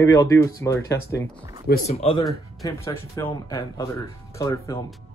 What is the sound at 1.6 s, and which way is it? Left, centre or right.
Speech, left.